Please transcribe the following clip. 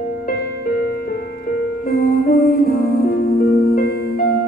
너울너울.